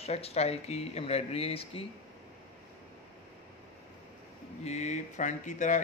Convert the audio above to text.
Style की embroidery है इसकी। ये फ्रंट की तरह।